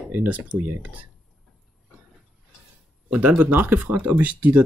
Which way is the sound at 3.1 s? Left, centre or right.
Centre.